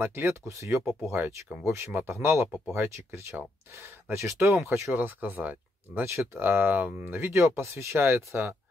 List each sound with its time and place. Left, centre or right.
0.0 s speech: right
1.2 s speech: right
4.9 s speech: right
6.0 s speech: right
6.4 s speech: right